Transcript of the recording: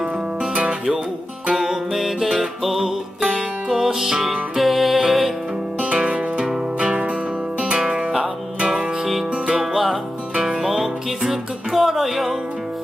横目で追い越して、あの人はもう気づく頃よ。